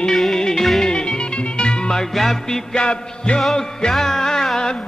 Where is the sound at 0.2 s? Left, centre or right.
Centre.